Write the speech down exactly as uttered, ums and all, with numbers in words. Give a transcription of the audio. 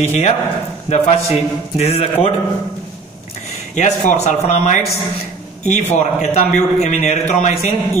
Here the first, this is the code. S for sulfonamides, E for ethambutol, I mean erythromycin,